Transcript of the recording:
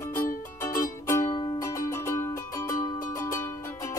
(no speech)